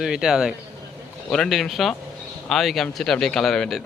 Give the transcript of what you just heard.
தூவிட்டு அதை ஒரு 2 நிமிஷம் ஆவி காமிச்சிட்டு அப்படியே கலர வேண்டியது.